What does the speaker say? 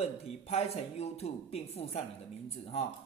问题拍成 YouTube，并附上你的名字哈。